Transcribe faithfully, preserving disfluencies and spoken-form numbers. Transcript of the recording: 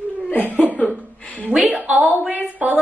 We always follow